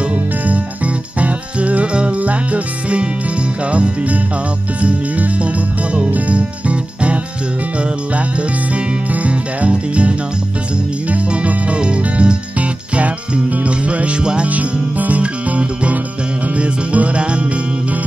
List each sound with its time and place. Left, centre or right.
1.2 s music: right
5.9 s speech: right
8.7 s music: right
13.7 s music: right
14.5 s music: right